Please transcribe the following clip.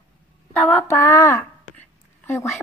나와봐. 아이고.